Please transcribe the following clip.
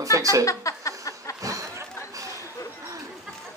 Fix it.